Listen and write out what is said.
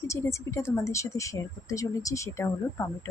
যে রেসিপিটা তোমাদের সাথে শেয়ার করতে চলেছি সেটা হলো টমেটো।